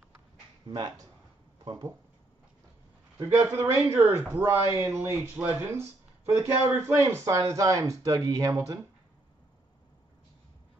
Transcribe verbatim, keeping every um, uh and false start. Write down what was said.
Matt Puempel. We've got for the Rangers, Brian Leetch Legends. For the Calgary Flames, Sign of the Times, Dougie Hamilton.